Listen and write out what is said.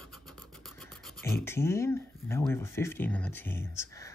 18? No, we have a 15 in the teens.